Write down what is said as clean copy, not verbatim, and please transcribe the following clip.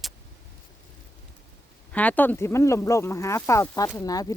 หาต้นที่มันล้มๆ หาฟ้าวตัดหั้นนะพี่